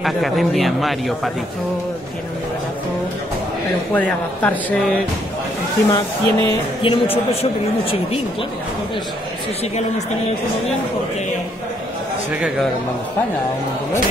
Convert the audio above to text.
Academia Mario Padilla. Tiene un nivelazo, pero puede adaptarse. Encima tiene mucho peso, pero es muy chiquitín, claro. Entonces, ese sí que lo hemos tenido como bien porque... Sé que queda campeón de España un montón de veces.